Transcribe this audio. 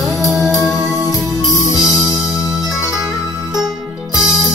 (no speech)